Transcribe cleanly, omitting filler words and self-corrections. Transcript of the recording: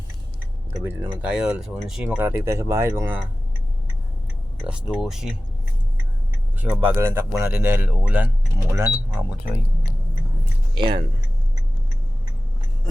Gabi na naman tayo, alas 11, makarating tayo sa bahay mga alas 12. Kasi mabagal ang takbo natin dahil ulan, umuulan, mga butsoy. Ayan.